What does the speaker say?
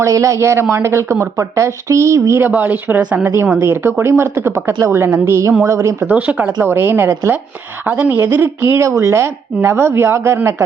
மூலையில் 5000 ஆண்டுகளுக்கு முற்பட்ட ஸ்ரீ வீரபாலீஸ்வரர் சன்னதியும் வந்து இருக்கு. கொடிமரத்துக்கு பக்கத்தில் உள்ள நந்தியையும் மூலவரையும் பிரதோஷ காலத்தில் ஒரே நேரத்தில் அதன் எதிர் கீழே உள்ள நவ வியாகரண